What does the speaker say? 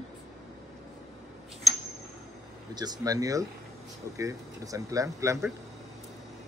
Which is manual. Okay, it is unclamp, clamp it.